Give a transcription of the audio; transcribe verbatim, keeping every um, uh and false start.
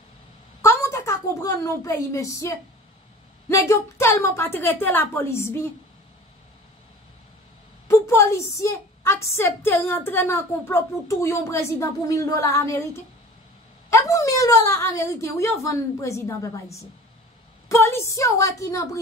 Kòman te ka konprann non peyi, mesye? Nèg yo tèlman pa trete la polis byen. Pou polisye aksepte rantre nan konplo pou touye yon prezidan pou mil dola ameriken. E pou mil dola ameriken, ou yo vann prezidan, pèp ayisyen. Polisye wè ki nan.